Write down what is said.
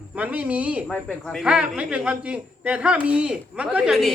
มันไม่มี ไม่เป็นความ ถ้าไม่เป็นความจริง แต่ถ้ามีมันก็จะดี